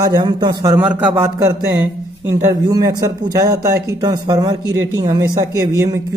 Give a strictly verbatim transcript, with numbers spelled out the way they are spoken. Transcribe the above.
आज हम ट्रांसफार्मर का बात करते हैं। इंटरव्यू में अक्सर पूछा जाता है कि ट्रांसफार्मर की रेटिंग हमेशा के वी ए में क्यों।